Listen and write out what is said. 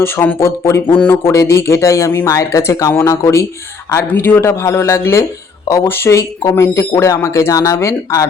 সম্পদ পরিপূর্ণ করে দিক, এটাই আমি মায়ের কাছে কামনা করি। আর ভিডিওটা ভালো লাগলে অবশ্যই কমেন্টে করে আমাকে জানাবেন। আর।